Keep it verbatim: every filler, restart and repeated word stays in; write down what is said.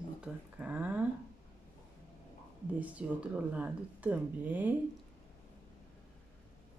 Acá, deste outro lado também.